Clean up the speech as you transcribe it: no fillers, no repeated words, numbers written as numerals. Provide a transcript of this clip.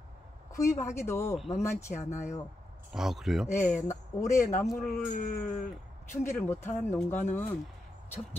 구입하기도 만만치 않아요. 아, 그래요? 예, 올해 나무를 준비를 못한 농가는.